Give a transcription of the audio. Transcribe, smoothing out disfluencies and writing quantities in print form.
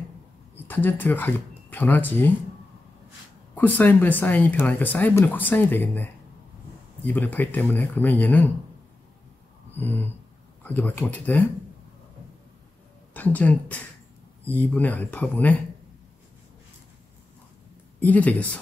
이 탄젠트가 각이 변하지. 코사인분의 사인이 변하니까 사인분의 코사인이 되겠네. 2분의 파이 때문에. 그러면 얘는 각이 바뀌면 어떻게 돼? 탄젠트 2분의 알파분의 1이 되겠어.